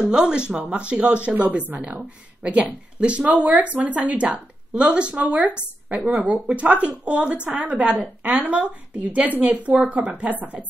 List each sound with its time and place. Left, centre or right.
0.0 s speech: right